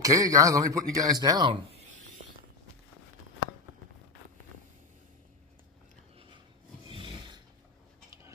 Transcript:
Okay, guys, let me put you guys down.